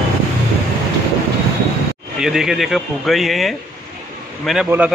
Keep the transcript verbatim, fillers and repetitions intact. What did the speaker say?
ये देखिए देखिए फूक गई है ये। मैंने बोला था।